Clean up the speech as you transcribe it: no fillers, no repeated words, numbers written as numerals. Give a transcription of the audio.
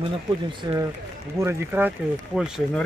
Мы находимся в городе Кракове, в Польше, на